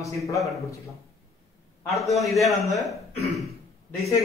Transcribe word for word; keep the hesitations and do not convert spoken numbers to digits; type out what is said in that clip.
சிம்பிளாக கண்டுபிடிச்சிக்கலாம். அடுத்து வந்து இதே வந்து டிசைன்.